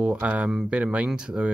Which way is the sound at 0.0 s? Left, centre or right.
Centre.